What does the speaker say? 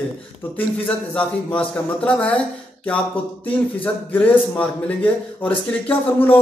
तो 3% इजाफी मार्क्स का मतलब है कि आपको 3% ग्रेस मार्क मिलेंगे। और इसके लिए क्या फार्मूला?